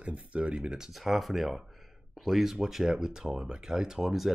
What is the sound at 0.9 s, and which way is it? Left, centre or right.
Speech, centre.